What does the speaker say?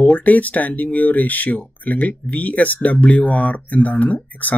Voltage standing wave ratio അല്ലെങ്കിൽ VSWR എന്താണെന്ന് exam.